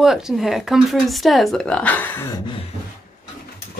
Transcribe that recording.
Worked in here, come through the stairs like that. Yeah.